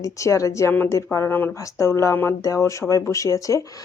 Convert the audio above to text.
দিচ্ছি। আর যে আমাদের পাড়ার আমার ভাস্তাউলা, আমার দেওর সবাই বসে আছে।